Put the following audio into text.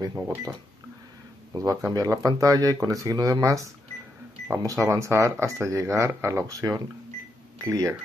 Mismo botón. Nos va a cambiar la pantalla y con el signo de más vamos a avanzar hasta llegar a la opción Clear.